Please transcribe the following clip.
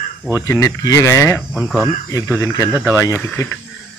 वो चिन्हित किए गए हैं, उनको हम 1-2 दिन के अंदर दवाइयों की किट।